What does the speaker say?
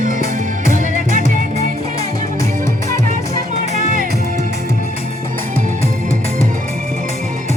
জলের ঘাটে দেখে এলাম কি সুন্দর শ্যামরায়।